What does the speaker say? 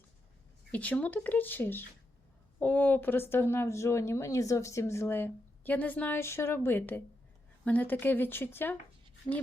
І чому ти кричиш? О, простогнав Джонні, мені зовсім зле. Я не знаю, що робити. Мене таке відчуття, ніби.